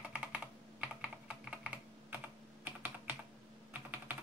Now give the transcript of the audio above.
(no speech)